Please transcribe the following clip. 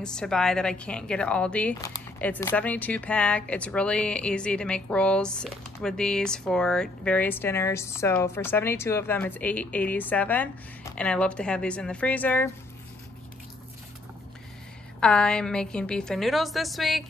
To buy that I can't get at Aldi. It's a 72 pack. It's really easy to make rolls with these for various dinners. So for 72 of them, it's $8.87, and I love to have these in the freezer. I'm making beef and noodles this week,